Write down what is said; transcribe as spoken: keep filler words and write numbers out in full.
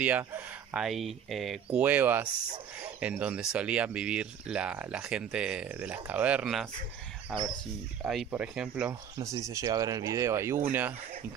Hay eh, cuevas en donde solían vivir la, la gente de las cavernas. A ver si ahí, por ejemplo, no sé si se llega a ver en el video, hay una.